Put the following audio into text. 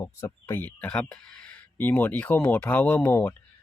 6 speed นะครับ มีโหมด Eco Mode Power Mode.